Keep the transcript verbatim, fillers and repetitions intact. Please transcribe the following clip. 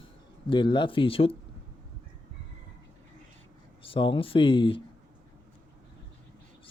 เด่นละสี่ชุด สองสี่